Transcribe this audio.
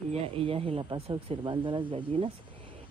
Ella se la pasa observando a las gallinas.